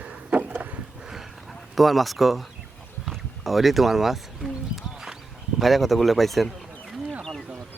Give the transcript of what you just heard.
তোমার মাছ কো? ওইটাই তোমার মাছ। ভাইরা কতগুলো পাইছেন?